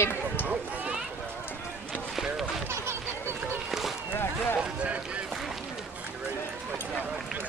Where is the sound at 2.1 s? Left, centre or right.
Centre.